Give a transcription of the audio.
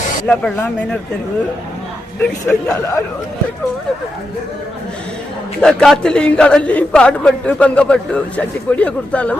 வெள்ளப்பள்ளம் மீனவர் தெருவு. இந்த காத்துலேயும் கடல்லையும் பாடுபட்டு பங்கப்பட்டு சட்டி கொடியை கொடுத்தாலும்.